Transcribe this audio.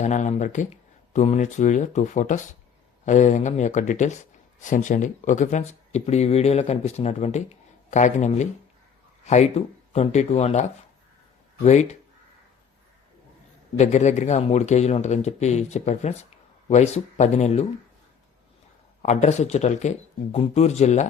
Channel నెంబర్కి 2 minutes video, 2 photos, అదేవిధంగా మీ యొక్క డీటెయిల్స్ సెండ్ చేయండి. ఓకే ఫ్రెండ్స్, ఇప్పుడు ఈ వీడియోలో కనిపిస్తున్నటువంటి కాకినెమిలి హైటు 22.5, వెయిట్ దగ్గర దగ్గరగా 3 కేజీలు ఉంటుందని చెప్పారు ఫ్రెండ్స్. వయసు 10 నెలలు. అడ్రస్ వచ్చేటోళ్ళకి గుంటూరు జిల్లా.